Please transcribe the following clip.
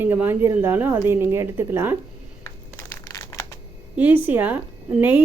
நீங்கள் வாங்கியிருந்தாலும் அதை நீங்கள் எடுத்துக்கலாம். ஈஸியாக நெய்.